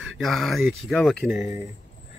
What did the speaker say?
야, 이게 기가 막히네.